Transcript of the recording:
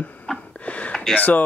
Yeah. So.